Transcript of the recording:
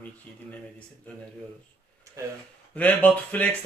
22'yi dinlemediyseniz öneriyoruz. Evet. Ve Batu Flex.